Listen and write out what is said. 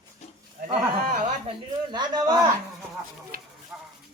અલ્યા, આવા ઠંડીનું ના નવાય.